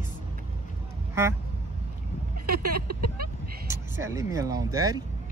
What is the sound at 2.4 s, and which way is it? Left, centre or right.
Speech, right.